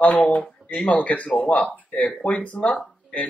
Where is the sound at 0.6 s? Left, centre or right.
Right.